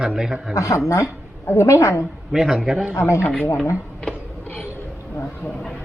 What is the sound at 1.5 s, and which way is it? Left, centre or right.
Speech, left.